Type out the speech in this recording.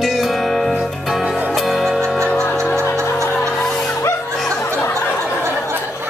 Do.